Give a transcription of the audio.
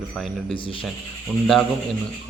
Final decision ഉണ്ടാകും എന്ന്.